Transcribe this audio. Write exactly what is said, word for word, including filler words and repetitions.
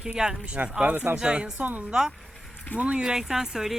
Ki gelmişiz. Heh, ben de tam sana- altıncı ayın sonunda bunun yürekten.